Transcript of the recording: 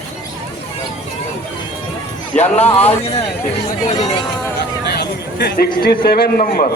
यांना आज 67 नंबर.